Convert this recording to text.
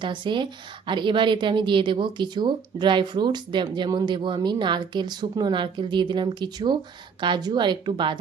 আসে। আর এবার এতে আমি দিয়ে দেব কিছু ড্রাই ফ্রুটস, যেমন দেবো আমি নারকেল, শুকনো নারকেল দিয়ে দিলাম কিছু, কাজু আর একটু বাদাম।